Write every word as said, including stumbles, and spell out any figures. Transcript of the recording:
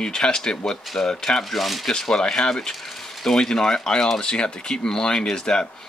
You test it with the tap drum, just what I have it. The only thing I, I obviously have to keep in mind is that